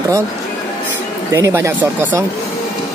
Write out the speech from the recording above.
Kontrol. Dan ini banyak short kosong.